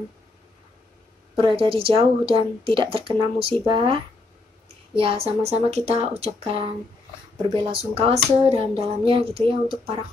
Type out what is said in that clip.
berada di jauh dan tidak terkena musibah. Ya, sama-sama kita ucapkan berbelasungkawa sedalam-dalamnya gitu ya untuk para